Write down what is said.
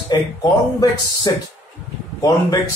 A convex set. Convex.